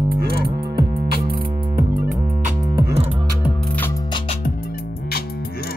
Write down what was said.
(no speech)